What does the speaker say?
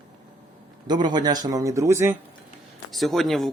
Доброго дня, шановні друзі! Сьогодні в